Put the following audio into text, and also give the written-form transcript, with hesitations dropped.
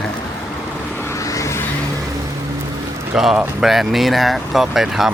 ก็แบรนด์นี้นะฮะ ก็ไปทำ